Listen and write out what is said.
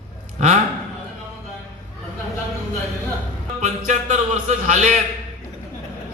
हा, 75 वर्ष झाले.